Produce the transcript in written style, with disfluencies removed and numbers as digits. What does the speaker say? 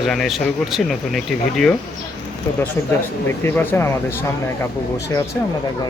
জানিয়ে শুরু করছি নতুন একটি ভিডিও। তো দর্শক দেখতেই পাচ্ছেন আমাদের সামনে এক আপু বসে আছে, আমরা তার।